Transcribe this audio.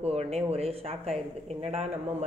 உடனே ஒரே ஷாக் ஆயிடுது, என்னடா நம்ம.